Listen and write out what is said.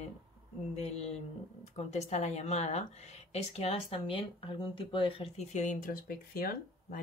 del contesta la llamada es que hagas también algún tipo de ejercicio de introspección, ¿vale?